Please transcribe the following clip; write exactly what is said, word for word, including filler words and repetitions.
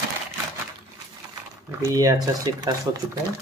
अभी ये अच्छा से क्रश हो चुका है।